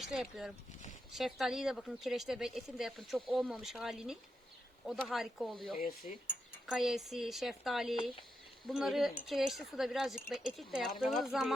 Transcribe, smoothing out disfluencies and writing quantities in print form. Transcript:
İşte yapıyorum. Şeftaliyi de bakın kireçte bekletin de yapın. Çok olmamış halini. O da harika oluyor. Kayası. Kayesi, şeftali. Bunları kireçli suda birazcık bekletip de yaptığınız zaman.